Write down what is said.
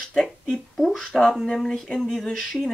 Steckt die Buchstaben nämlich in diese Schiene.